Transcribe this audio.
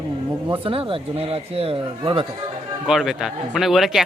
মুগমোচনের, একজনের আছে গড়বেতা। গড়বেতার। মানে ওরা কি?